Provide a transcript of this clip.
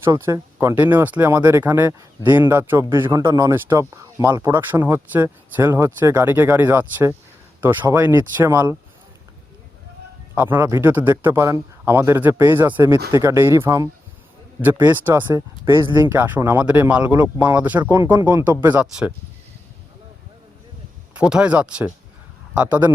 চলছে কন্টিনিউয়াসলি। আমাদের এখানে দিন রাত 24 ঘন্টা নন স্টপ মাল প্রোডাকশন হচ্ছে, সেল হচ্ছে, গাড়িকে গাড়ি যাচ্ছে। তো সবাই নিচ্ছে মাল। আপনারা ভিডিওতে দেখতে পারেন, আমাদের যে পেজ আছে মৃত্তিকা ডেইরি ফার্ম, যে পেজটা আছে, পেজ লিঙ্কে আসুন। আমাদের এই মালগুলো বাংলাদেশের কোন কোন গন্তব্যে যাচ্ছে, কোথায় যাচ্ছে, আর তাদের।